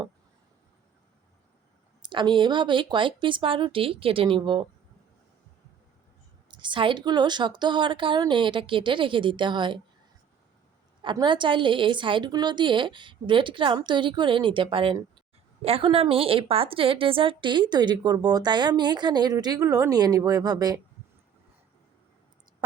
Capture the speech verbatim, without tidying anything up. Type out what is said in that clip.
আমি এভাবেই কয়েক পিস পাউরুটি কেটে নিব। সাইডগুলো শক্ত হওয়ার কারণে এটা কেটে রেখে দিতে হয়। আপনারা চাইলে এই সাইডগুলো দিয়ে ব্রেড ক্রাম তৈরি করে নিতে পারেন। এখন আমি এই পাত্রে ডেজার্টটি তৈরি করব, তাই আমি এখানে রুটিগুলো নিয়ে নিব এভাবে।